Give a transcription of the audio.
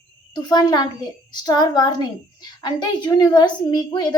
తుఫాన్ లాంటిది, star warning. అంటే యూనివర్స్ మీకు ఏదో.